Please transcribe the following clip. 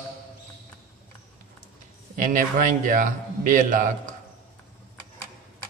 એને ભાગ્યા 2 લાખ.